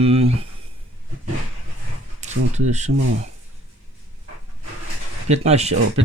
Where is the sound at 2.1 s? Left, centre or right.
Centre.